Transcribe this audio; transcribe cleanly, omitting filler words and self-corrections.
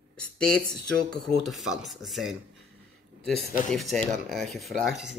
steeds zulke grote fans zijn. Dus dat heeft zij dan gevraagd. Dus